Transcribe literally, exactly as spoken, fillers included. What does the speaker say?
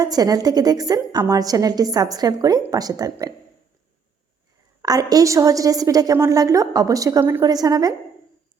Channel থেকে দেখছেন, আমার চ্যানেলটি সাবস্ক্রাইব করে পাশে থাকবেন। আর এই সহজ রেসিপিটা কেমন লাগলো অবশ্যই কমেন্ট করে জানাবেন।